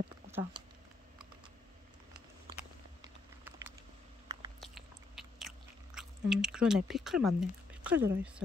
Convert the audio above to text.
보자. 그러네. 피클 맞네. 피클 들어있어요.